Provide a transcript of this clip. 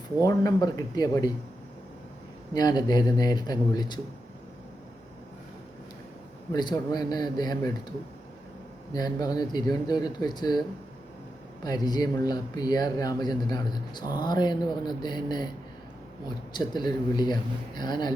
Phone number കിട്ടിയ പടി ഞാൻ അദ്ദേഹത്തെ നേരിട്ടങ്ങ് വിളിച്ചു. വിളിച്ച ഉടനെ തന്നെ അദ്ദേഹം എടുത്തു. ഞാൻ പറഞ്ഞു, തിരുവനന്തപുരത്ത് വെച്ച് പരിചയമുള്ള PR രാമചന്ദ്രനാണ്. സാറേ എന്ന് പറഞ്ഞ് അദ്ദേഹം എന്നെ ഒച്ചത്തിലൊരു വിളിയാണ്. ഞാൻ.